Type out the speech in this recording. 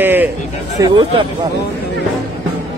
Si gusta.